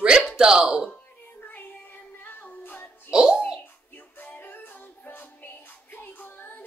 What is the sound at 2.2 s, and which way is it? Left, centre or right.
Music, left.